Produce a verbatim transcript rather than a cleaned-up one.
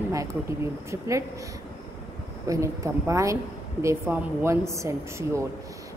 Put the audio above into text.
Microtubule triplet, when it combine, they form one centriole.